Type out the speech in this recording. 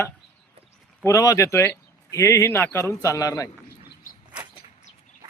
पुरावा देतोय, हेही नाकारून चालणार नाही.